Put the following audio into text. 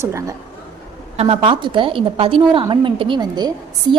சொல்கிறாங்க. நம்ம பார்த்துருக்க இந்த 11 அமெண்ட்மெண்ட்டுமே வந்து.